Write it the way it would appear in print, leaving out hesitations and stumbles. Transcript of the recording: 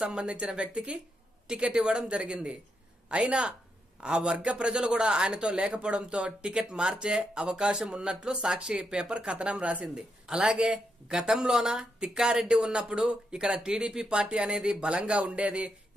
సంబంధించిన వ్యక్తికి టికెట్ ఇవ్వడం జరిగింది. అయినా ఆ వర్గ ప్రజలు కూడా ఆయనతో లేకపోవడంతో టికెట్ మార్చే అవకాశం ఉన్నట్లు సాక్షి పేపర్ కథనం రాసింది. అలాగే గతంలోన తిక్కారెడ్డి ఉన్నప్పుడు ఇక్కడ టీడీపీ పార్టీ అనేది బలంగా ఉండేది.